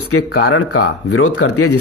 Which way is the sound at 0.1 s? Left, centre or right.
Left.